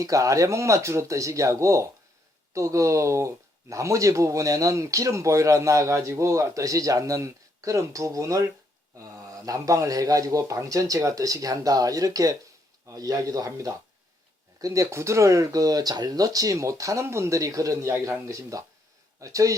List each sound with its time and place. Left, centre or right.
0.0 s a man's voice: right